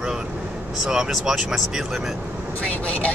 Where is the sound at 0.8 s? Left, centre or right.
Centre.